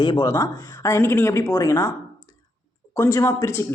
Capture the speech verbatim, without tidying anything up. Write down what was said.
போல் தான். ஆனால் இன்றைக்கி நீங்கள் எப்படி போகிறீங்கன்னா கொஞ்சமாக பிரிச்சுக்கிங்க.